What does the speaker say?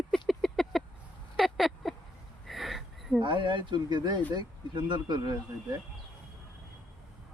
আয় আয়, চুলকে দে, এই দেখ কি সুন্দর করে রয়েছে, দেখ।